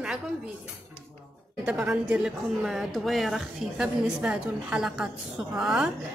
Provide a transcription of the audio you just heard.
معكم فيديو. دابا غندير لكم دويره خفيفة بالنسبة هادو الحلقات الصغار.